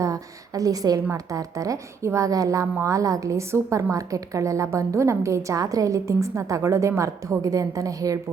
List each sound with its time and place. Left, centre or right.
0.0 s a woman's voice: right